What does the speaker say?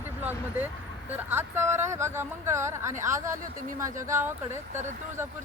ब्लॉगमध्ये. तर आजचा वार आहे बघा मंगळवार आणि आज आली होती मी माझ्या गावाकडे. तर तुळजापूर.